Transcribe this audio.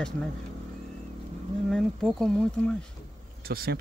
Mas menos pouco ou muito, mas. O senhor sempre.